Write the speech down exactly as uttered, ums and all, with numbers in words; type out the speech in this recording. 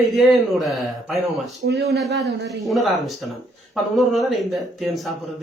இதே என்னோட பயணமாச்சு. உள்ளுணர்வா அதை உணர்றீங்க. உணர ஆரம்பிச்சிட்டேன் நான். அந்த உணர்வு தான் இந்த தேன் சாப்பிட்றது.